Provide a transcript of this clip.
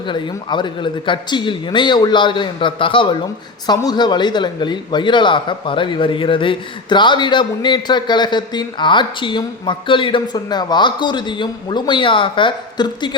அவர்களது கட்சியில் இணைய உள்ளார்கள் என்ற தகவலும் சமூக வலைதளங்களில் வைரலாக பரவி வருகிறது. திராவிட முன்னேற்ற கழகத்தின் ஆட்சியும் மக்களிடம் சொன்ன வாக்குறுதியும் முழுமையாக திருப்தி.